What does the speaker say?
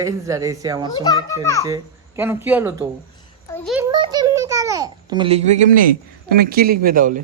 আর এসে আমার সঙ্গে খেলছে। কেন, কি হলো তো? তুমি লিখবে কেমনি? তুমি কি লিখবে তাহলে?